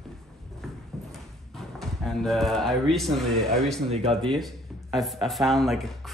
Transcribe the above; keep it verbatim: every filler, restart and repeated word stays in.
And uh, I recently, I recently got these. I, I found like a